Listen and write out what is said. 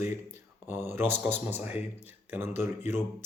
रॉसकॉस्मॉस आहे, त्यानंतर युरोप.